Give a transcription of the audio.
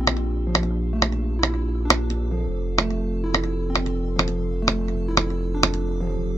(no speech)